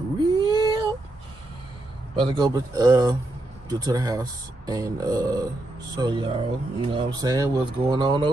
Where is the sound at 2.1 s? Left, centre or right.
Centre.